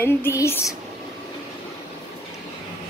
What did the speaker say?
These.